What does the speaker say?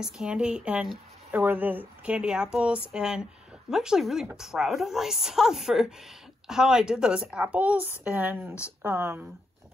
Candy or the candy apples, and I'm actually really proud of myself for how I did those apples, and